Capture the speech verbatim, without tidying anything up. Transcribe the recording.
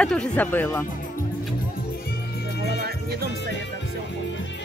Я тоже забыла. Голова не дом совета, все.